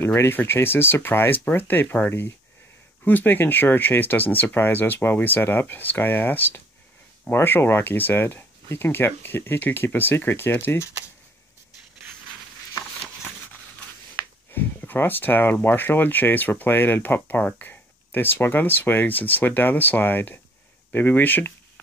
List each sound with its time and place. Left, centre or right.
0.0 s speech: left
14.5 s speech: left